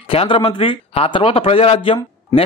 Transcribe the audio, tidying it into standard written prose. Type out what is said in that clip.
కేంద్ర మంత్రి, ఆ తర్వాత ప్రజారాజ్యం,